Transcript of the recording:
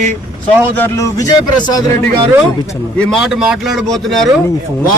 సహోదరులు విజయ్ ప్రసాద్ రెడ్డి గారు ఈ మాట మాట్లాడబోతున్నారు.